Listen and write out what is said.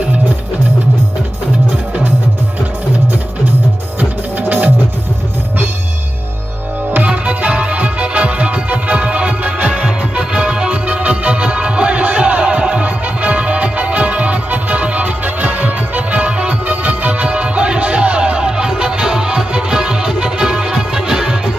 (no speech)